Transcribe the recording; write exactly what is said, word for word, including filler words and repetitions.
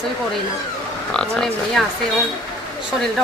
কিছুই করি না। এখন আচ্ছা, আচ্ছা। এমনি আছে, এখন শরীরটা।